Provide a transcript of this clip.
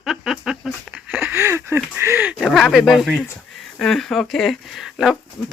เดี๋ยวพาไปเบิ่ง Pizza. อ่ะโอเค แล้ว